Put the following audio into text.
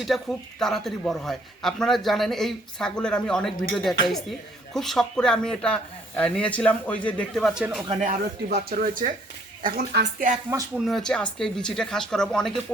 এটা খুব তাড়াতাড়ি বড় হয়। আপনারা জানেন এই ছাগলের আমি অনেক ভিডিও দেখাইছি, খুব শখ করে আমি এটা নিয়েছিলাম। ওই যে দেখতে পাচ্ছেন ওখানে আরও একটি বাচ্চা রয়েছে। এখন আজকে 1 মাস পূর্ণ হয়েছে, আজকে এই বিচিটা খাস করাবো। অনেকে।